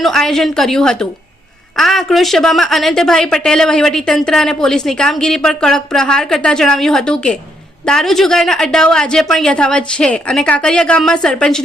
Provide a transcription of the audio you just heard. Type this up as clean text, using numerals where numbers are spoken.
આયોજન કર્યું હતું. આ આક્રોશ સભામાં અનંતભાઈ પટેલે વહીવટીતંત્ર અને પોલીસની કામગીરી પર કડક પ્રહાર કરતા જણાવ્યું હતું કે દારૂ જુગારના અડ્ડાઓ આજે પણ યથાવત છે અને કાંકરિયા ગામમાં સરપંચ.